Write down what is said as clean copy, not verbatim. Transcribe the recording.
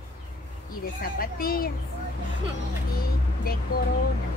Y de zapatillas. Y de corona.